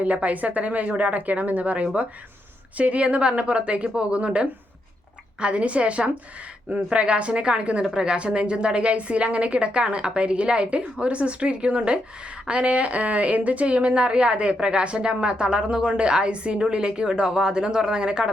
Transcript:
പൈസ എത്രയും വേഗം ഇവിടെ അടയ്ക്കണം എന്ന് പറയുമ്പോൾ ശരിയെന്ന് പറഞ്ഞ് പുറത്തേക്ക് പോകുന്നുണ്ട്. അതിനുശേഷം പ്രകാശനെ കാണിക്കുന്നുണ്ട്. പ്രകാശൻ നെഞ്ചും തടകി ICയിൽ അങ്ങനെ കിടക്കാണ്. അപ്പം അരികിലായിട്ട് ഒരു സിസ്റ്റർ ഇരിക്കുന്നുണ്ട്. അങ്ങനെ എന്ത് ചെയ്യുമെന്നറിയാതെ പ്രകാശന്റെ അമ്മ തളർന്നുകൊണ്ട് ICന്റെ ഉള്ളിലേക്ക് വാതിലും തുറന്ന് അങ്ങനെ കടന്നു.